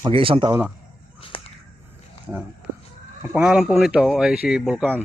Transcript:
Mag-iisang taon na. Ayan. Ang pangalan po nito ay si Vulcan.